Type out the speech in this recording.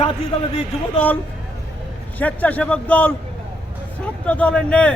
জাতীয়তাবাদী যুবদল, স্বেচ্ছাসেবক দল, ছাত্র দলের।